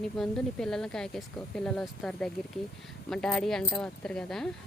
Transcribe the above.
నీ ముందు నీ పిల్లల్ని కాకేసుకో, పిల్లలు వస్తారు దగ్గరికి, మా డాడీ అంటే వస్తారు కదా.